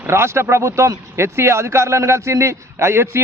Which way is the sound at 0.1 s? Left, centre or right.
Right.